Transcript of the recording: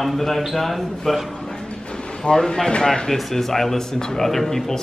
That I've done, but part of my practice is I listen to other people's